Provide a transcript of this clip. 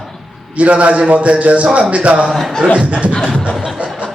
일어나지 못해 죄송합니다. 이렇게 됩니다.